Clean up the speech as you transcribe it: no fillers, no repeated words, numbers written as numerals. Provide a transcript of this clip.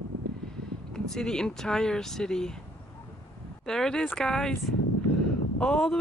You can see the entire city. There it is, guys. All the